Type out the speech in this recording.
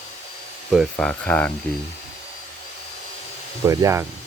เปิดฝาคางดี เปิดยาก